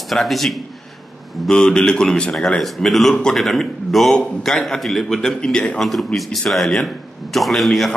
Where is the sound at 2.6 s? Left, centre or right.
Centre.